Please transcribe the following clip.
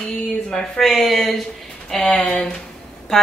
My fridge and